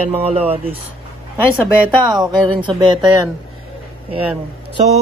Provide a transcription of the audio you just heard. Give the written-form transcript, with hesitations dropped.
Yan mga lodis. Ay, sa beta, okay rin sa beta yan. Ayan. So,